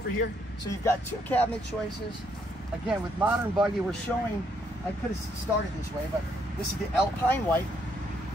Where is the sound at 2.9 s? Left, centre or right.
Centre.